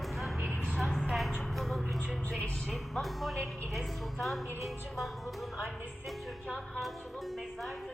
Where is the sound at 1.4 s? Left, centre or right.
Centre.